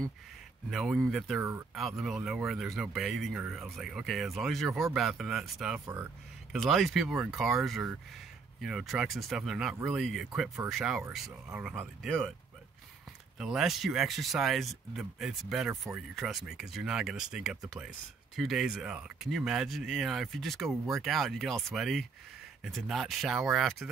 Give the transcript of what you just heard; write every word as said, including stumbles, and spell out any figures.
Knowing that they're out in the middle of nowhere and there's no bathing, or I was like, okay, as long as you're whore bathing that stuff, or because a lot of these people are in cars or, you know, trucks and stuff, and they're not really equipped for a shower. So I don't know how they do it, but the less you exercise, the it's better for you. Trust me, 'cause you're not gonna stink up the place. Two days, oh, can you imagine? You know, if you just go work out and you get all sweaty and to not shower after that.